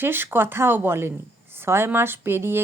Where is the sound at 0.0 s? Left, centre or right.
Right.